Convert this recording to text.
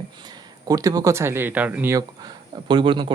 কর্তৃপক্ষ চাইলে এটার নিয়োগ পরিবর্তন।